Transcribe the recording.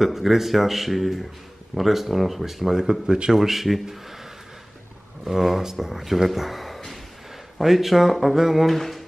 Atât, gresia și restul nu se voi schimba decât WC-ul și asta, chiuveta. Aici avem un